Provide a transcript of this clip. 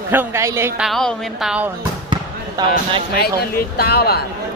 ក្រុមកៃលេងតោមានតោតោអំណាចក្មេងធំ លេងតោបាទ។